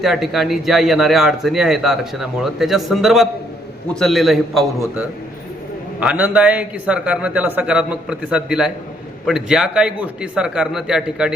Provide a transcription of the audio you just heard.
त्या ठिकाणी ज्या येणाऱ्या अडचणी आहेत आरक्षणामुळं, त्याच्या संदर्भात उचललेलं हे पाऊल होतं. आनंद आहे की सरकारनं त्याला सकारात्मक प्रतिसाद दिला आहे, पण ज्या काही गोष्टी सरकारनं त्या ठिकाणी.